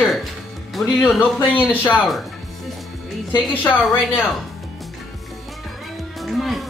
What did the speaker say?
What are you doing? No playing in the shower. This is crazy. Take a shower right now. Oh my.